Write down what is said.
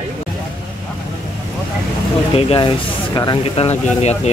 Oke guys, sekarang kita lagi lihat-lihat.